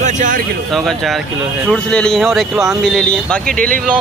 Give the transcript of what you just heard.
4 kilo. 100 का 4 kilo है। Fruits ले लिए हैं और 1 किलो आम भी ले लिए हैं। बाकी डेली व्लॉग।